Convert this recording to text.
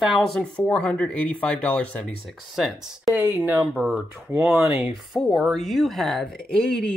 $1,485.76. Day number 24, you have 80.